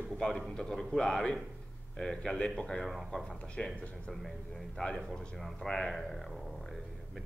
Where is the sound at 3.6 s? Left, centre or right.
Left.